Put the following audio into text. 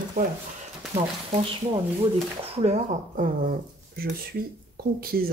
Voilà. Non, franchement, au niveau des couleurs, je suis conquise.